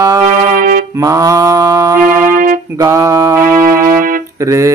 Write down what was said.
मा गा रे।